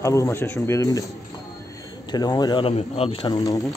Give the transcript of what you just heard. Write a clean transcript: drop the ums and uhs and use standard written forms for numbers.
Al o zaman sen şunu bir elimde. Telefon var ya alamıyorum. Al bir tane ondan.